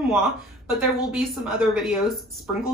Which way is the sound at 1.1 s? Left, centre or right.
Centre.